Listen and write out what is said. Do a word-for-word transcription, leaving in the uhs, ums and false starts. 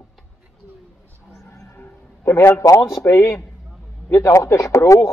Dem Herrn Bonsbey wird auch der Spruch